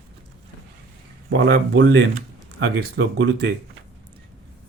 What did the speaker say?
বললেন আগের শ্লোকগুলোতে।